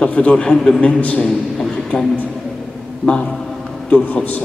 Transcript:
Dat we door hen bemind zijn en gekend, maar door God zelf.